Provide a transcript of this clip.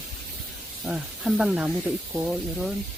한방나무도 있고 이런.